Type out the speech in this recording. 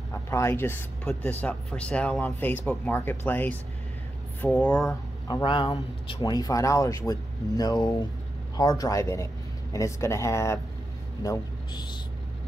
I probably just put this up for sale on Facebook Marketplace for around $25 with no hard drive in it. And it's going to have no